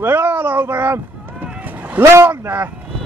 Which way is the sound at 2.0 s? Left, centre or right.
Right.